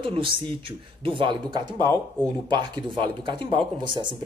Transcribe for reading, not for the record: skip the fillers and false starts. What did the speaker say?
No sítio do Vale do Catimbau, ou no Parque do Vale do Catimbau, como você assim